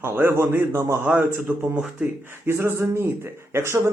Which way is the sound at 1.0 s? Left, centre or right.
Right.